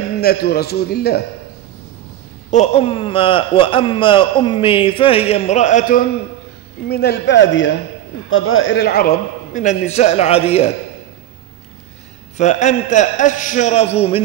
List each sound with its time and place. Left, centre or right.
0.2 s a man's voice: left
2.5 s a man's voice: centre
12.4 s a man's voice: centre